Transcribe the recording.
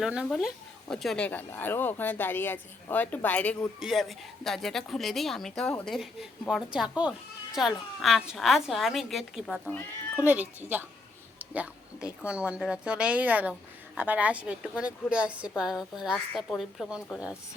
না বলে ও চলে গেল। আর ও ওখানে দাঁড়িয়ে আছে, ও একটু বাইরে ঘুরতে যাবে। দরজাটা খুলে দিই, আমি তো ওদের বড় চাকর। চলো আসো আসো, আমি গেট কিপার তোমাদের, খুলে দিচ্ছি, যাও যাও। দেখুন বন্ধুরা, চলেই গেল, আবার আসবে, একটু করে ঘুরে আসছে, রাস্তা পরিভ্রমণ করে আসছে।